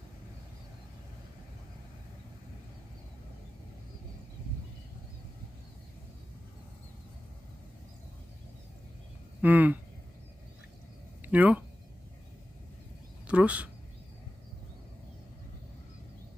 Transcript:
Yo. Terus?